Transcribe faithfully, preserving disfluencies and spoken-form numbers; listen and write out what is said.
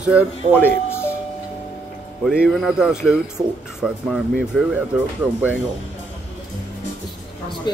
Sen olives. Oliverna tar slut fort för att man, min fru äter upp dem på en gång.